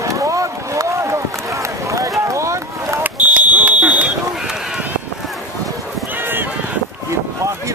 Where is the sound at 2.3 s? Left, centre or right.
Right.